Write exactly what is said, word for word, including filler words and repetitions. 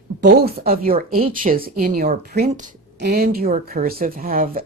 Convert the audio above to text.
Both of your H's in your print and your cursive have